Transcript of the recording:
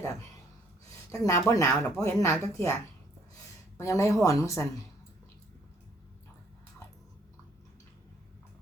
จักหนาวบ่หนาวดอกบ่เห็นหนาวจักเที่ย มันยังได้ฮ้อนมื้อซั่น